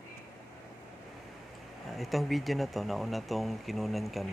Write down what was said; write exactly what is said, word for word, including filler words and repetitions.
Uh, itong video na to, nauna tong kinunan kanina.